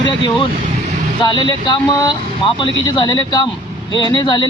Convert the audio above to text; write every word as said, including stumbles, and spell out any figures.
घेऊन झालेले काम, महापालिकेचे झालेले काम हे यांनी झालेले.